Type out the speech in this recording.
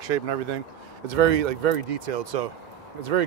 Shape and everything. It's very, like, very detailed, so it's very